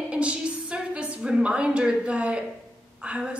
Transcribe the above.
And she served this reminder that I was